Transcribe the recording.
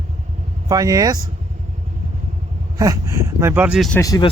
Fajnie jest? Najbardziej szczęśliwe.